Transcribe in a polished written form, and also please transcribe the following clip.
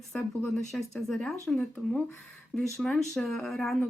Все було, на щастя, заряджене, тому більш-менш ранок.